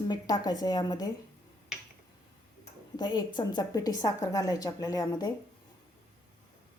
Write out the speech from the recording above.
मीठ टाकायचं यामध्ये. आता 1 चमचा पिठी साखर घालायची आपल्याला यामध्ये.